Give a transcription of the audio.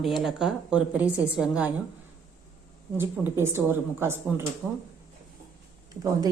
ஏலக்காய், ஒரு பெரிய சைஸ் வெங்காயம், இஞ்சி பூண்டு பேஸ்ட்டு ஒரு 3/4 ஸ்பூன் இருக்கும். இப்போ வந்து